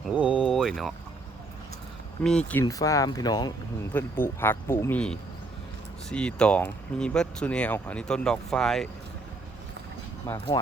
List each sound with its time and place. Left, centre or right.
0.1 s a sound: centre
2.5 s speech: centre
10.2 s speech: centre